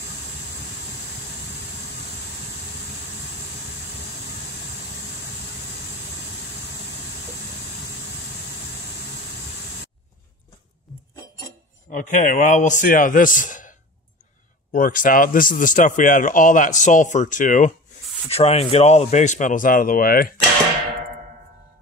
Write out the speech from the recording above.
Okay, well, we'll see how this works out. This is the stuff we added all that sulfur to try and get all the base metals out of the way.